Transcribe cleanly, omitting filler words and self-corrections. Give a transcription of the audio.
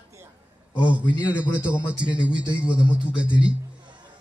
Oh, wĩinire rwĩmbo rwĩtagwo Matu-inĩ nĩ gwitũ ithuothe mũtungatĩri.